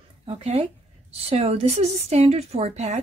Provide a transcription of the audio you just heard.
Okay, so this is a standard 4-patch.